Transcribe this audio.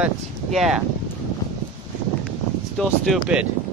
But yeah, still stupid.